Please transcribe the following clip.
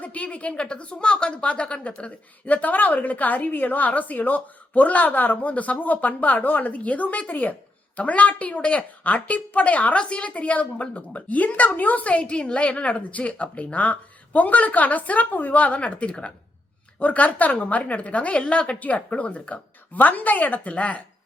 டிவிகேன்னு கட்டுறது, சும்மா உட்காந்து பாஜகன்னு கத்துறது. இதை தவிர அவர்களுக்கு அறிவியலோ அரசியலோ பொருளாதாரமோ இந்த சமூக பண்பாடோ அல்லது எதுவுமே தெரியாது. தமிழ்நாட்டினுடைய அடிப்படை அரசியலே தெரியாத கும்பல் இந்த கும்பல். இந்த நியூஸ் 18ல என்ன நடந்துச்சு அப்படின்னா, பொங்கலுக்கான சிறப்பு விவாதம் நடத்திருக்கிறாங்க. ஒரு கருத்தரங்கு மாதிரி நடத்திருக்காங்க. எல்லா கட்சி ஆட்களும் வந்திருக்காங்க. வந்த இடத்துல